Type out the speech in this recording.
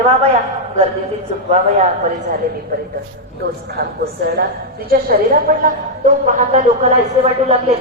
वावया गर्दीतील चुकवावया परी झाले विपरीत. तोच खांब कोसळला, तिच्या शरीरा पडला. तो पाहता लोकाला असे वाटू लागले.